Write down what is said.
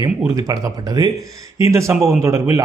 உறுதிப்படுத்தப்பட்டது. இந்த சம்பவம் தொடர்பில்.